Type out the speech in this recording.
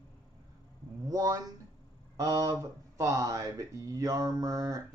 1 of 5, Jaromir